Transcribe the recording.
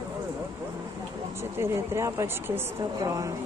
Четыре тряпочки 100 крон.